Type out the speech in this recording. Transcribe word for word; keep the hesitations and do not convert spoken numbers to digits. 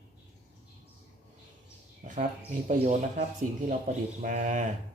นะครับ มีประโยชน์นะครับสิ่งที่เราประดิษฐ์มา